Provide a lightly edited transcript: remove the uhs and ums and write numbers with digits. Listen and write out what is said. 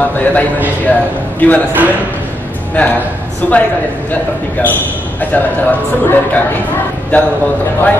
Toyota Indonesia. Gimana, seru kan? Nah, supaya kalian nggak tertinggal acara-acara seru dari kami, jangan lupa untuk like,